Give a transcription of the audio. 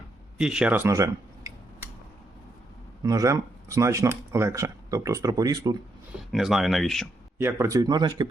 І ще раз ножем. Ножем значно легше. Тобто стропоріз тут не знаю навіщо. Як працюють ножнички?